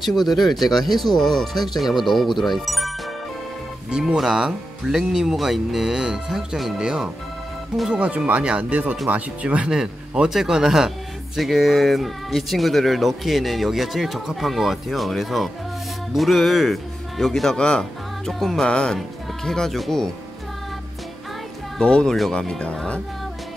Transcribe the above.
친구들을 제가 해수어 사육장에 한번 넣어보도록 하겠습니다. 니모랑 블랙니모가 있는 사육장인데요. 청소가 좀 많이 안 돼서 좀 아쉽지만은 어쨌거나 지금 이 친구들을 넣기에는 여기가 제일 적합한 것 같아요. 그래서 물을 여기다가 조금만 이렇게 해가지고 넣어 놓으려고 합니다.